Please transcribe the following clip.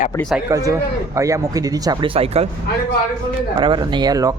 આપણી સાયકલ જો અહીંયા મૂકી દીધી છે આપણી સાયકલ, બરાબર? અને અહીંયા લોક.